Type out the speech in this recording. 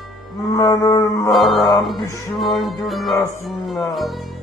من اؤلمه‌رم دوشمن گولله‌سیندن.